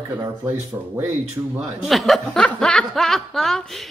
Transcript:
Our place for way too much.